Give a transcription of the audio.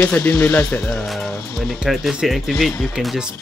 Guess I didn't realize that when the characteristic activate, you can just